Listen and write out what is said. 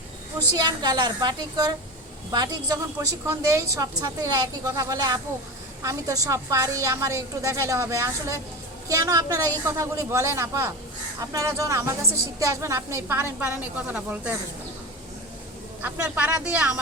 Prussian colour batik যখন প্রশিক্ষণ দেই সব ছাত্রীরা একই কথা বলে, আপু আমি তো সব পারি, আমার একটু দেখাইলে হবে। আসলে কেন আপনারা এই কথাগুলি বলেন আপা? আপনারা যখন আমার কাছে শিখতে আসবেন আপনি পারেন পারেন এই কথাটা বলতে আসবেন। আপনার পাড়া দিয়ে আমার।